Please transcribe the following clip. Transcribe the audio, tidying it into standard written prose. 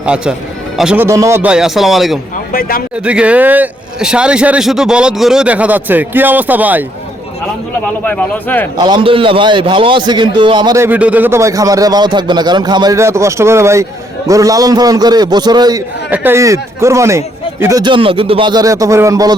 আচ্ছা, অসংখ্য ধন্যবাদ ভাই, আসসালামু আলাইকুম। এদিকে সারি সারি শুধু বলদ গরু দেখা যাচ্ছে, কি অবস্থা ভাই? আলহামদুলিল্লাহ ভালো ভাই, ভালো আছেন? আলহামদুলিল্লাহ ভাই ভালো আছে, কিন্তু আমার এই ভিডিও দেখে তো ভাই খামারিরা ভালো থাকবে না, কারণ খামারিরা এত কষ্ট করে ভাই গরু লালন পালন করে বছরে একটা ঈদ কোরবানি ঈদের জন্য, কিন্তু বাজারে এত পরিমাণ বলদ।